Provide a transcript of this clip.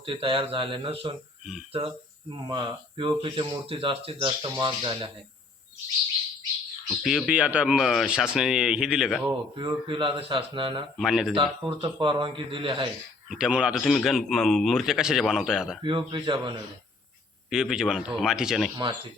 मूर्ती तयार झाल्या नसून तर POPच्या मूर्ती जास्तीत जास्त महाग झाल्या आहे. POP आता शासनाने हे दिलं का? हो, POPला आता शासनानं मान्यता दिली. तात्पुरतं परवानगी दिली आहे. त्यामुळे आता तुम्ही मूर्त्या कशाच्या बनवताय आता? POPच्या बनवल्या. POPचे बनवता? हो. मातीच्या नाही? मातीच्या.